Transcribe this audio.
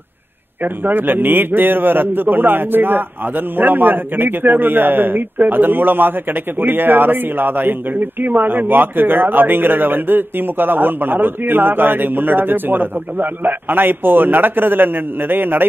இல்ல, நீட் தேர்வை ரத்து பண்ணியாச்சுன்னா அதன் மூலமாக கிடைக்கக்கூடிய அரசியல் ஆதாயங்கள், வாக்குகள் அப்படிங்கறத வந்து திமுக தான் ஓன் பண்ண போகுது. திமுக இதை முன்னெடுத்துச்சுங்கிறது. ஆனா இப்போ நடக்கிறதுல நிறைய நடை.